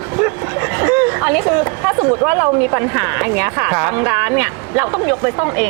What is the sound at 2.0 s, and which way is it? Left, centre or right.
Speech, right.